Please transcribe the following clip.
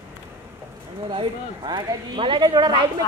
Right. मला काय थोड़ा राइट में।